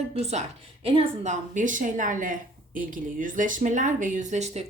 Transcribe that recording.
Güzel. En azından bir şeylerle ilgili yüzleşmeler ve yüzleştik.